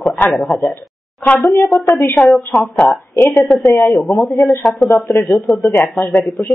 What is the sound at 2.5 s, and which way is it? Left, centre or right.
Speech, centre.